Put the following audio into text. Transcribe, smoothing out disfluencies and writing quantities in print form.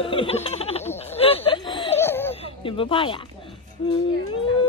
你不怕呀？